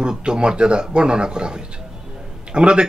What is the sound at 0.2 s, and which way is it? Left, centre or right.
Speech, right.